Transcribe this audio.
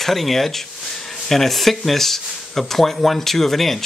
cutting edge and a thickness of 0.12 of an inch.